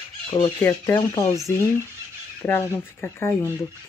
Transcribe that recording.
Coloquei até um pauzinho pra ela não ficar caindo.